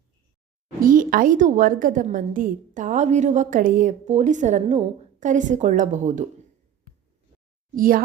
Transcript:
ಈ ಐದು ವರ್ಗದ ಮಂದಿ ತಾವಿರುವ ಕಡೆಯೇ ಪೊಲೀಸರನ್ನು ಕರೆಸಿಕೊಳ್ಳಬಹುದು.